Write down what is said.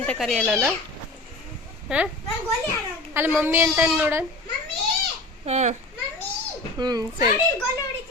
ಅಂತ ಕರೆಯಲ್ಲ. ಹಾಂ, ಅಲ್ಲ, ಮಮ್ಮಿ ಅಂತ ನೋಡೋಣ. ಹಾಂ, ಹ್ಞೂ, ಸರಿ.